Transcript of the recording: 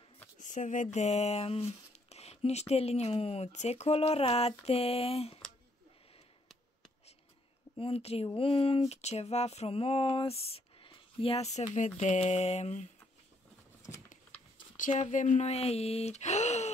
Să vedem niște liniuțe colorate, un triunghi, ceva frumos. Ia să vedem ce avem noi aici.